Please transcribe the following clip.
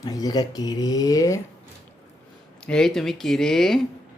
এই জায়গা কে রে? এই তুমি কে রে?